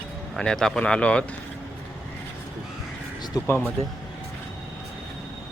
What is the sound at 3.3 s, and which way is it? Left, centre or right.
Speech, left.